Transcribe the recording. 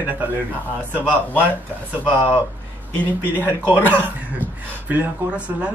Dah tak boleh read. Sebab ini pilihan korang. Pilihan korang selalu.